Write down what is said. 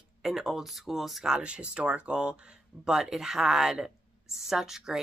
An old school Scottish historical, but it had such great